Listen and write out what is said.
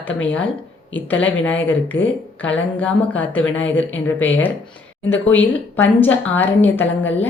காத்தமையால் இத்தல விநாயகருக்கு கலங்காம காத்த விநாயகர் என்ற பெயர். இந்த கோயில் பஞ்ச ஆரண்ய தலங்களில்